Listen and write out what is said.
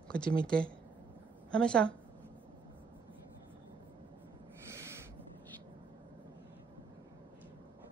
こっち向いて。マメさん。